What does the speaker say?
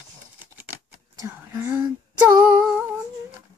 짜라란 짠!